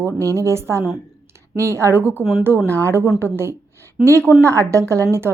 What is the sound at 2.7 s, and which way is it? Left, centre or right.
A woman's voice, right.